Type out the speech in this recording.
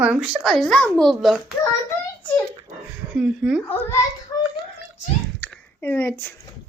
Koymuştuk, o yüzden buldu. Olduğum için. Hı. O ben olduğum için. Evet.